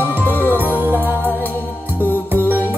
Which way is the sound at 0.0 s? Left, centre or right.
Left.